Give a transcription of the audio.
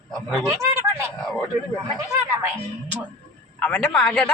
അവന്റെ മകടെ.